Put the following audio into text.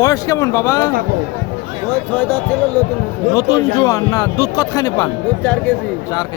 বয়স কেমন বাবা? নতুন জোয়ান না? দুধ কতখানি পান? দুধ 4 কেজি। 4।